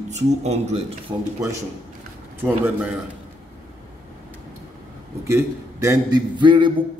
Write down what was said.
200 from the question, 200 naira. Okay, then the variable.